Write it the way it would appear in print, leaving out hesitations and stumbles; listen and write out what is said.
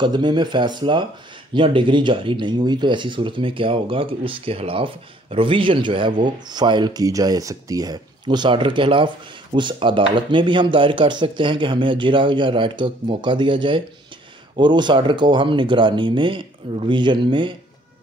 मुकदमे में फ़ैसला या डिग्री जारी नहीं हुई, तो ऐसी सूरत में क्या होगा कि उसके ख़िलाफ़ रिवीजन जो है वो फ़ाइल की जा सकती है। उस आर्डर के ख़िलाफ़ उस अदालत में भी हम दायर कर सकते हैं कि हमें जिरह या राइट का मौका दिया जाए, और उस आर्डर को हम निगरानी में, रिवीजन में।